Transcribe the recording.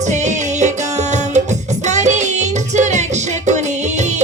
చేయగా స్మరించు రక్షకుని.